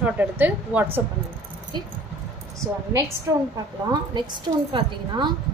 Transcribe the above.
எடுத்து வாட்ஸ்அப் பண்ணுங்கள். Okay, so next one பார்க்கலாம். நெக்ஸ்ட் ஒன் பார்த்தீங்கன்னா